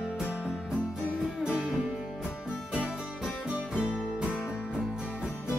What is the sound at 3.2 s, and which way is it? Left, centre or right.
Music, right.